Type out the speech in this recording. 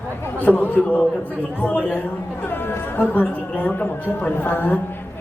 สมองชูโอกับเสด็จพ่อไปแล้ว ว่าความจริงแล้วกระหม่อมฉันขวัญฟ้า